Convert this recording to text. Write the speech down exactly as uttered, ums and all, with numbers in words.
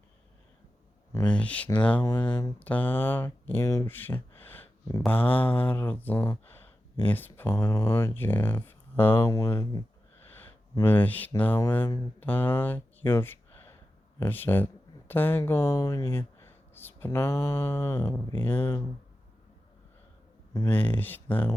Myślałem tak już się bardzo nie spodziewałem. Myślałem tak już, że tego nie sprawię. Myślałem.